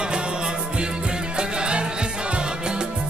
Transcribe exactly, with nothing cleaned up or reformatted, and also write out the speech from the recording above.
Bir gün öder hesabı.